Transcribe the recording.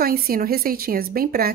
Só ensino receitinhas bem práticas.